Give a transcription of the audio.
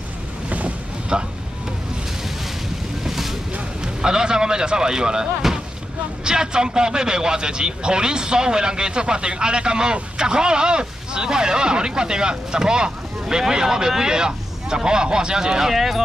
来，啊，怎啥我欲食沙白鱼丸来？这全部欲卖偌济钱？予恁所有人家做决定，按呢敢好？10块了，10块了啊，予恁决定啊，10块啊，卖几个我卖几个啊，10块啊，画声者啊。